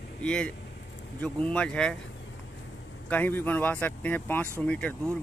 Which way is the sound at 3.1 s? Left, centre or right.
Centre.